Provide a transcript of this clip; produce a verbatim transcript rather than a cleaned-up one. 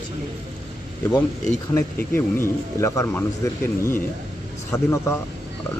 এবং এইখানে থেকে উনি এলাকার মানুষদেরকে নিয়ে স্বাধীনতা।